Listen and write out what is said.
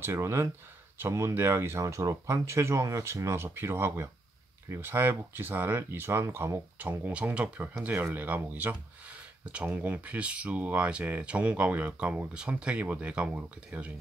번째로는 전문대학 이상을 졸업한 최종학력 증명서 필요하고요. 그리고 사회복지사를 이수한 과목 전공 성적표, 현재 14과목이죠. 전공 필수가 이제 전공 과목 10과목, 선택이 뭐 4과목 이렇게 되어져.